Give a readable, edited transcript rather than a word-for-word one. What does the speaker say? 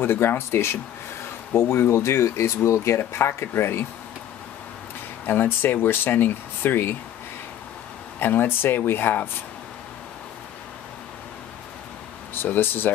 With the ground station, what we will do is we'll get a packet ready, and let's say we're sending 3, and let's say we have, so this is our